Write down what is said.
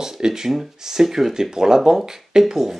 Est une sécurité pour la banque et pour vous.